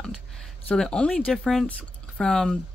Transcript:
So the only difference from